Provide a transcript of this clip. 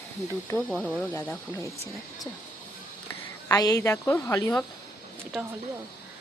দুটো বড় বড় গাঁদা ফুল হয়েছে, দেখছো? আর এই দেখো হলিহক, এটা হলিহক।